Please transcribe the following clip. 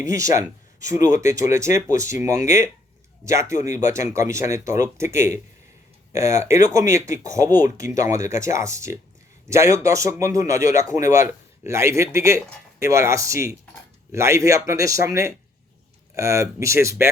Revision শুরু হতে চলেছে পশ্চিমবঙ্গে জাতীয় নির্বাচন কমিশনের তরফ থেকে। এরকমই একটি খবর কিন্তু আমাদের কাছে আসছে। যাই হোক দর্শক বন্ধু, নজর রাখুন এবার লাইভের দিকে। এবার আসছি লাইভে আপনাদের সামনে বিশেষ।